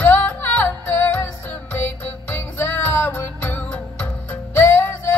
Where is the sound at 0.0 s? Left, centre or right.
Left.